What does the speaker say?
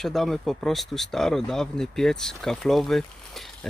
Posiadamy po prostu starodawny piec kaflowy.